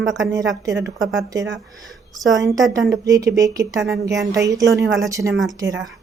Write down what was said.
ಕಣ್ಣೀರು ಹಾಕ್ತೀರಾ, ದುಃಖ ಪಡ್ತೀರಾ. ಸೊ ಇಂಥದ್ದೊಂದು ಪ್ರೀತಿ ಬೇಕಿತ್ತ ನನಗೆ ಅಂತ ಈಗಲೂ ನೀವು ಆಲೋಚನೆ ಮಾಡ್ತೀರಾ.